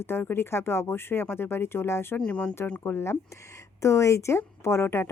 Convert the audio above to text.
তরকারি খাবে অবশ্যই আমাদের বাড়ি চলে আসুন, নিমন্ত্রণ করলাম। তো এই যে পরোটাটা।